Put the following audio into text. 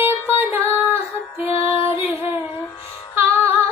पनाह प्यार है।